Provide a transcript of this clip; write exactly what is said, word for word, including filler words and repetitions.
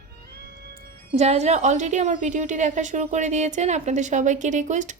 যারা যারা অলরেডি আমার ভিডিওটি দেখা শুরু করে দিয়েছেন, আপনাদের সবাইকে রিকোয়েস্ট।